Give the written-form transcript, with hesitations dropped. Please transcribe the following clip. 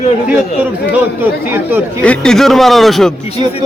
76 76 76। ইঁদুর মারার ওষুধ।